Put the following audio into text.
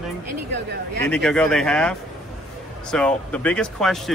Indiegogo, yeah. Indiegogo they have. So the biggest question.